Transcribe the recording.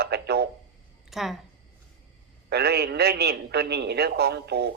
กระจก ค่ะ ก็เลยเน้นตัวนี้เรื่องของปู่